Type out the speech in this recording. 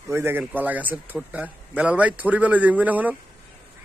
ওই দেখেন কলা গাছের থোরটা। বেলাল ভাই, থরি বেলা যাইব না হনো।